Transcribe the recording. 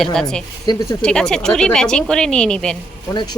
কাছে। ঠিক আছে, চুড়ি ম্যাচিং করে নিয়ে নেবেন। অনেক।